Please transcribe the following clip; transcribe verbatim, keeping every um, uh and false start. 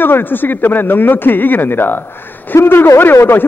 능력을 주시기 때문에 넉넉히 이기느니라. 힘들고 어려워도.